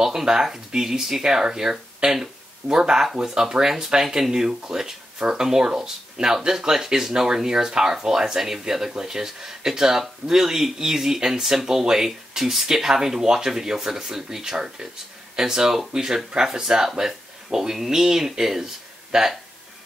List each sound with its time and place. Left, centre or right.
0.0 s speech: centre